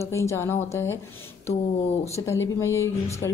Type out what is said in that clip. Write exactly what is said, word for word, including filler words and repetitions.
कहीं जाना होता है तो उससे पहले भी मैं ये यूज़ कर।